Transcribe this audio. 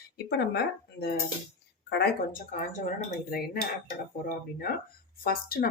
இப்போ நம்ம இந்த கடாய் கொஞ்சம் காஞ்ச உடனே நம்ம இதில் என்ன ஆட் பண்ண போகிறோம் அப்படின்னா, ஃபஸ்ட்டு.